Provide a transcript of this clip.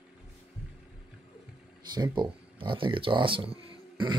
Simple. I think it's awesome.